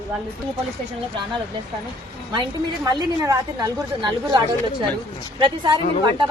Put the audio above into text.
వాళ్ళు ఇప్పుడు police station లో ప్రాణాలు వదిలేస్తాను. మా ఇంటి మీద మళ్ళీ నిన్న రాత్రి నలుగురు ఆడవాళ్ళు వచ్చారు. ప్రతిసారి నేను వంట.